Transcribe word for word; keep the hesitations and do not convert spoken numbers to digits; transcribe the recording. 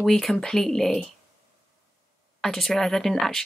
We completely, I just realised I didn't actually